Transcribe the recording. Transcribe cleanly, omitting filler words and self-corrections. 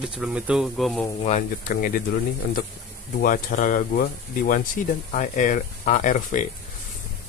Sebelum itu gue mau melanjutkan ngedit dulu nih untuk dua acara gue di 1C dan ARV.